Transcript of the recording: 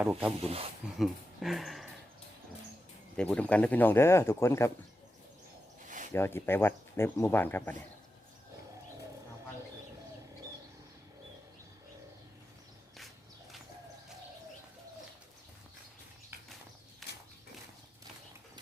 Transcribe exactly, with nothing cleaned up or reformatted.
ลูกทำบุญ ได้บุญนำกันเด้อพี่น้องเด้อทุกคนครับ เดี๋ยวจิไปวัดในหมู่บ้านครับบัดนี้